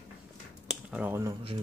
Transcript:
Alors non, je ne